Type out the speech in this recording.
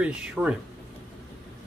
Shrimp.